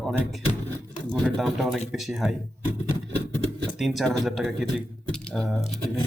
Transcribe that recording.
অনেক গুড়ের দামটা অনেক বেশি হাই, 3-4 হাজার টাকা কেজি। বিভিন্ন।